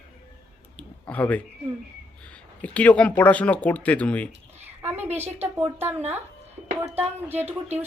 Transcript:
হবে। হুম। কীরকম পড়াশোনা করতে তুমি? আমি বেশি একটা পড়তাম না, পড়তাম যেটুকু।